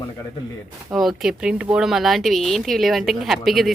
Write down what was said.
మనకైతే లేదు. Okay, print పోవడం అలాంటివి ఏంటివి లేవంటే ఇంకా హ్యాపీగా.